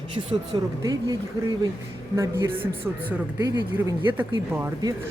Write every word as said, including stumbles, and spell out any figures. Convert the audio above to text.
шістсот сорок дев'ять гривень, набір сімсот сорок дев'ять гривень. Є такий Барбі.